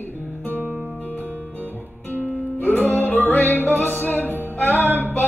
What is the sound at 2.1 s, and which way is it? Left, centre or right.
Music, left.